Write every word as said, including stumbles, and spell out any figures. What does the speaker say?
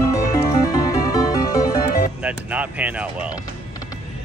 That did not pan out well.